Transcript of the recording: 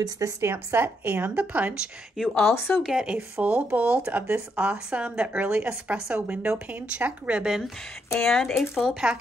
The stamp set and the punch. You also get a full bolt of this awesome, the Early Espresso Windowpane check ribbon, and a full pack.